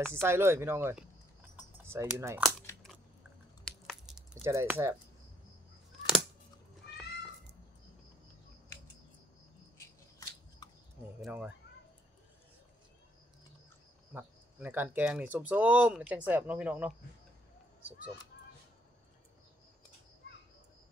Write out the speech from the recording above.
ຊິໃສ່ເລີຍພີ່ນ້ອງເອີຍ ໃສ່ຢູ່ໃນ ຈະໄດ້ແຊບ. ນີ້ພີ່ນ້ອງເອີຍ ມັກໃນການແກງນີ້ ສົ້ມໆ ມັນຈັ່ງແຊບເນາະພີ່ນ້ອງເນາະ ສົ້ມໆ.